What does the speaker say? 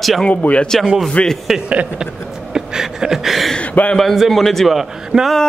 Atia yango boye, atia yango v. Banzembo neti ba na.